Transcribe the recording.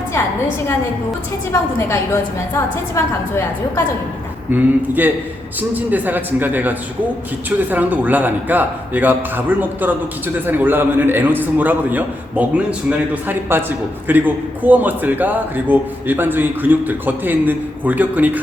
하지 않는 시간에도 체지방 분해가 이루어지면서 체지방 감소에 아주 효과적입니다. 이게 신진대사가 증가돼가지고 기초대사량도 올라가니까 얘가 밥을 먹더라도 기초대사량이 올라가면은 에너지 소모를 하거든요. 먹는 중간에도 살이 빠지고, 그리고 코어 머슬과 그리고 일반적인 근육들, 겉에 있는 골격근이